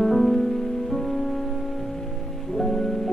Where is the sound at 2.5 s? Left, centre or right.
Centre.